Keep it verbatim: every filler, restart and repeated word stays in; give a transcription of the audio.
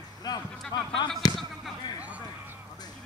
Bravo, pam, pam. Va bene, va bene, va bene.